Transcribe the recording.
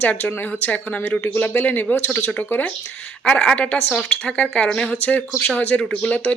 যার জন্য হচ্ছে এখন আমি রুটিগুলো বেলে নিব ছোট ছোট করে। আর আটাটা সফট থাকার কারণে হচ্ছে খুব সহজে রুটিগুলো তৈরি।